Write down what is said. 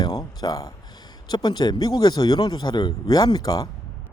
자, 첫 번째, 미국에서 여론조사를 왜 합니까?